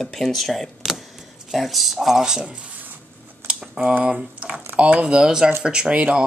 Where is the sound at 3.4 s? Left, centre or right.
Centre.